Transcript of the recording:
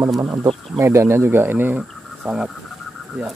Teman-teman, untuk medannya juga ini sangat ya.